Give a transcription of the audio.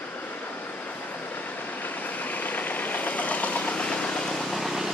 (no speech)